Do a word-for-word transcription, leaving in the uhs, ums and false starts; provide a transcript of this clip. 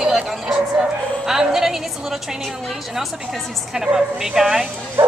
Like on leash and stuff? Um, you know, he needs a little training on leash, and also because he's kind of a big guy.